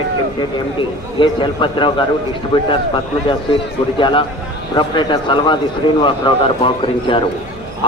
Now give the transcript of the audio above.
Limited MD A Chalapathirao గారు, distributors Padmaja sweets Gurazala, proprietor Salvadi Srinivasarao గారు బహుకరించారు.